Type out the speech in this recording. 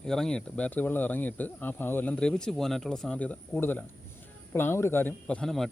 ഇറങ്ങിയിട്ട്, ബാറ്ററി വെള്ളം ഇറങ്ങിയിട്ട് ആ ഭാഗമെല്ലാം ദ്രവിച്ച് പോകാനായിട്ടുള്ള സാധ്യത കൂടുതലാണ്. അപ്പോൾ ആ ഒരു കാര്യം പ്രധാനമായിട്ടും.